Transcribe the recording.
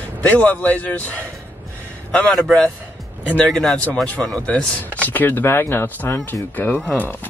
They love lasers. I'm out of breath, and they're gonna have so much fun with this. Secured the bag, now it's time to go home.